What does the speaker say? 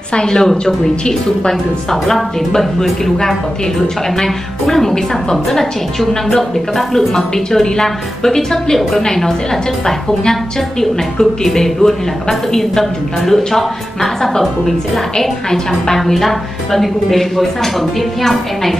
Size L cho quý chị xung quanh từ 65 đến 70 kg có thể lựa chọn em này. Cũng là một cái sản phẩm rất là trẻ trung năng động để các bác lựa mặc đi chơi đi làm. Với cái chất liệu của em này nó sẽ là chất vải không nhăn, chất liệu này cực kỳ bền luôn nên là các bác cứ yên tâm chúng ta lựa chọn. Mã sản phẩm của mình sẽ là S235. Và mình cùng đến với sản phẩm tiếp theo, em này.